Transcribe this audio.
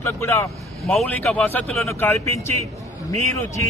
కూడా మౌలిక వసతులను కల్పించి మీరు.